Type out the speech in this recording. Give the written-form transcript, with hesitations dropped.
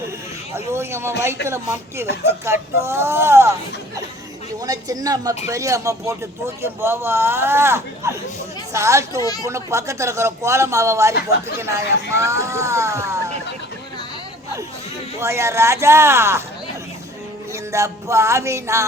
ஐயோ, இவன் வயிற்றுல மம்டி வச்சு கட்டும். இவனை சின்ன அம்மா பெரிய அம்மா போட்டு தூக்கி போவா. சால்ட்டு உப்புன்னு பக்கத்துல இருக்கிற கோலமாவை வாரி கொட்டிக்கினாய் அம்மா. போயா ராஜா, இந்த பாவி நான்.